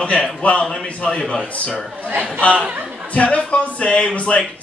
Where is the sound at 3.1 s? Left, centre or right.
Left.